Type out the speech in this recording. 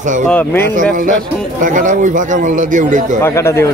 Main টাকাটা ওই ফাঁকা মালটা দিয়ে উঠাইতে হয়। ফাঁকাটা দিয়ে।